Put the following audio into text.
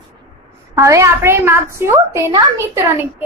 હવે આપણે માપશું તેના મિત્રની.